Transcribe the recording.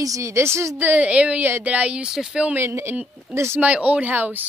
This is the area that I used to film in, and this is my old house.